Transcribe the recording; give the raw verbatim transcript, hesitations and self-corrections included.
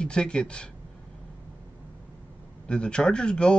Ticket. Did the Chargers go